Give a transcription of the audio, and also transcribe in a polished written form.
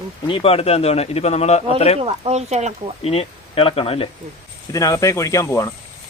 ഇനിയിപ്പോൾ അടുത്ത എന്താണ്? ഇതിപ്പോൾ നമ്മൾ അത്രയും ഒഴിച്ചിളക്കുക. ഇനി ഇളക്കണം അല്ലേ? ഇതിനകത്തേക്ക് ഒഴിക്കാൻ പോവാണ്.